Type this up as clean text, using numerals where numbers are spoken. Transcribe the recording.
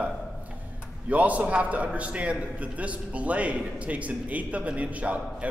You also have to understand that this blade takes an eighth of an inch out.